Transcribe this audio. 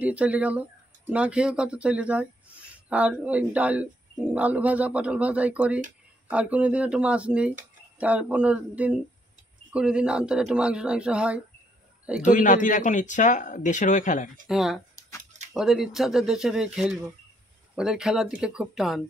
দিয়ে চলে গেল, না খেয়েও কত চলে যায়। আর ওই ডাল আলু ভাজা পটল ভাজাই করি, আর কোনো দিন একটু মাছ নেই, তার 15 দিন 20 দিন অন্তর একটু মাংস টাংস হয়। এই দুই নাতির এখন ইচ্ছা দেশের হয়ে খেলার। হ্যাঁ, ওদের ইচ্ছা যে দেশের হয়ে খেলবো, ওদের খেলার দিকে খুব টান।